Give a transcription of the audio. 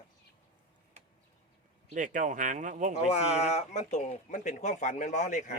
เลขเก้าหางเนาะวง เพราะว่า ไปสี่นะ มันตรงมันเป็นความฝันแม่นบ่เลขหา